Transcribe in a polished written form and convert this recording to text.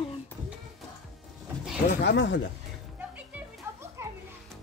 ولك عمهلك. لو انت من أبوك عملها.